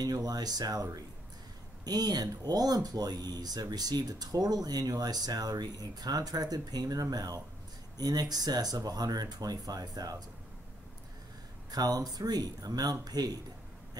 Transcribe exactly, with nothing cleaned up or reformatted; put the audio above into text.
Annualized salary, and all employees that received a total annualized salary and contracted payment amount in excess of one hundred twenty-five thousand dollars. Column three, amount paid.